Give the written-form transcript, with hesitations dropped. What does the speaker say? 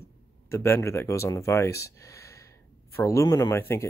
the bender that goes on the vise. For aluminum, I think